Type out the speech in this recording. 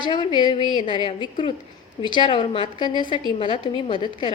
माझ्यावर वेळोवेळी येणाऱ्या विकृत विचारावर मात करण्यासाठी मला तुम्ही मदत करा.